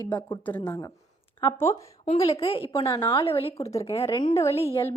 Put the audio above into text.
Feedback கொடுத்துருந்தாங்க. அப்போது உங்களுக்கு இப்போ நான் 4 வழி கொடுத்துருக்கேன். 2 வழி இயல்பாக.